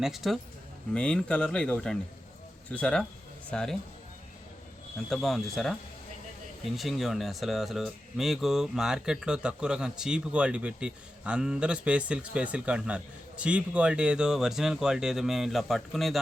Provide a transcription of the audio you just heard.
Next main కలర్లో ఇది ఒకటండి. చూసారా శారీ ఎంత బాగుంది చూసారా? ఫినిషింగ్ చూడండి. అసలు మీకు మార్కెట్లో తక్కువ రకం చీప్ క్వాలిటీ పెట్టి అందరూ space silk, space silk అంటున్నారు. చీప్ క్వాలిటీ ఏదో, ఒరిజినల్ క్వాలిటీ ఏదో మేము ఇట్లా పట్టుకునే.